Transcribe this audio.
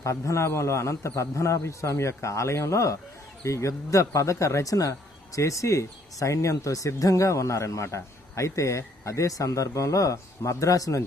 పద్మనాభంలో అనంత పద్మనాభ స్వామి యొక్క ఆలయంలో ఈ యుద్ధ పథక రచన చేసి సైన్యంతో సిద్ధంగా ఉన్నారనమాట. అయితే అదే సందర్భంలో మద్రాసు నుంచి